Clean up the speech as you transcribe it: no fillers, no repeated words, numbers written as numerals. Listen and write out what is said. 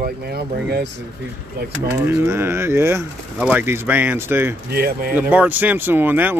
Like, man, I'll bring us if he likes cars. Yeah, I like these vans too. Yeah, man. The Bart Simpson one, that